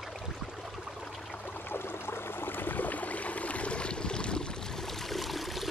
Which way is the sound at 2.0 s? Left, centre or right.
Left.